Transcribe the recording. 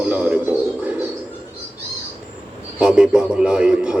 বাংলার মুখ। আমি বাংলায়।